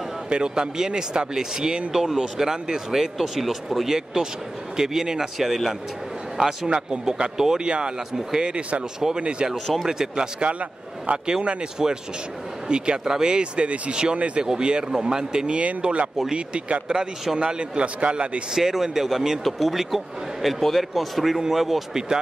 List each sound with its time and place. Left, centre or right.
0.3 s a man's voice: right
6.7 s speech: right
11.1 s speech: right
11.8 s speech: centre
12.6 s speech: right
14.4 s speech: right
15.5 s speech: right
18.5 s speech: centre